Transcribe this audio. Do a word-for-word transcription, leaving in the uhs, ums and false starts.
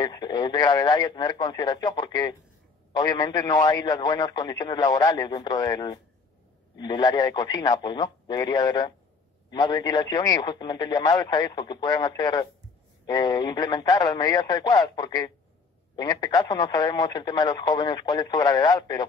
Es, es de gravedad y a tener consideración porque obviamente no hay las buenas condiciones laborales dentro del, del área de cocina, pues, ¿no? Debería haber más ventilación y justamente el llamado es a eso, que puedan hacer, eh, implementar las medidas adecuadas, porque en este caso no sabemos el tema de los jóvenes, cuál es su gravedad, pero